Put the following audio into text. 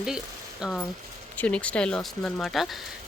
Tunic స్టైల్లో వస్తుందన్నమాట.